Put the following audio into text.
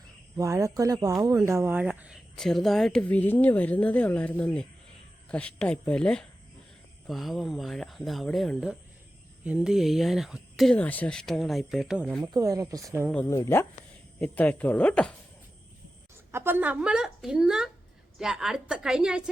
വാഴക്കൊല പാവമുണ്ട്. ആ വാഴ ചെറുതായിട്ട് വിരിഞ്ഞ് വരുന്നതേ ഉള്ളായിരുന്നേ. കഷ്ടമായിപ്പോയല്ലേ, പാവം വാഴ. അത് അവിടെയുണ്ട്. എന്ത് ചെയ്യാനാ, ഒത്തിരി നാശനഷ്ടങ്ങളായിപ്പോയി കേട്ടോ. നമുക്ക് വേറെ പ്രശ്നങ്ങളൊന്നുമില്ല, ഇത്രയൊക്കെ ഉള്ളൂ കേട്ടോ. അപ്പം നമ്മൾ ഇന്ന് കഴിഞ്ഞ ആഴ്ച.